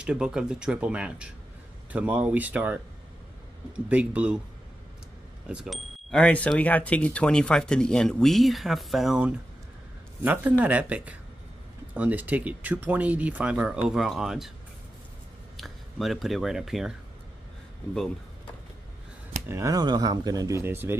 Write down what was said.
The book of the triple match. Tomorrow we start Big Blue. Let's go. All right, so we got ticket 25 to the end. We have found nothing that epic on this ticket. 2.85 our overall odds. I'm gonna put it right up here. Boom. And I don't know how I'm gonna do this video.